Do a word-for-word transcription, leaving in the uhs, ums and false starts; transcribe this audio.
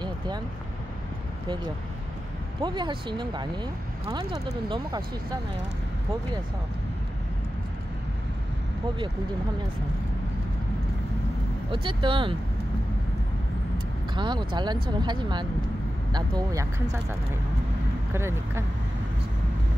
대한 배려. 법이 할 수 있는 거 아니에요? 강한 자들은 넘어갈 수 있잖아요. 법 위에서. 법 위에 군림하면서. 어쨌든 강하고 잘난 척을 하지만 나도 약한 자잖아요. 그러니까.